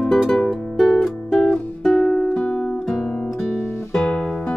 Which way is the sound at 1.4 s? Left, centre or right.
Left.